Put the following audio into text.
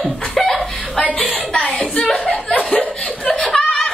Vai tikitai.